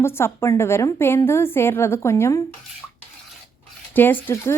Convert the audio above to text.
சப்பண்டு வரும். பேந்து சேர்றது கொஞ்சம் டேஸ்ட்டுக்கு.